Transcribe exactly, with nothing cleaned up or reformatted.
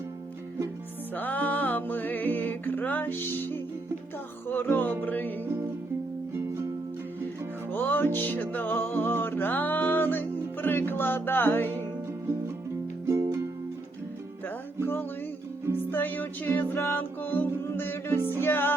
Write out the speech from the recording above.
Самий кращий та хоробрий, хоч до рани прикладай. Та коли, встаючи зранку, дивлюсь я.